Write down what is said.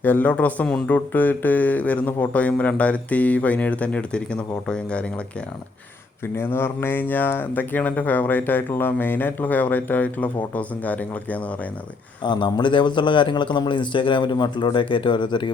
Yellow dress മുണ്ടിട്ടിട്ട് വരുന്ന ഫോട്ടോയും 2017 തന്നെ എടുത്തിരിക്കുന്ന ഫോട്ടോയും കാര്യങ്ങളൊക്കെയാണ്. പിന്നെയെന്ന് പറഞ്ഞു കഴിഞ്ഞാൽ എന്തൊക്കെയാണ് എന്റെ ഫേവറേറ്റ് ആയിട്ടുള്ള മെയിനായിട്ടുള്ള ഫേവറേറ്റ് ആയിട്ടുള്ള ഫോട്ടോസും കാര്യങ്ങളൊക്കെയാണെന്ന് പറയുന്നത്. നമ്മൾ ഇതേപോലത്തുള്ള കാര്യങ്ങളൊക്കെ നമ്മൾ ഇൻസ്റ്റാഗ്രാമിലും മറ്റുള്ളവരുടെയൊക്കെ ആയിട്ട് ഓരോരുത്തർക്ക്.